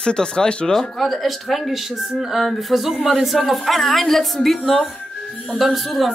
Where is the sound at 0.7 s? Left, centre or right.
Centre.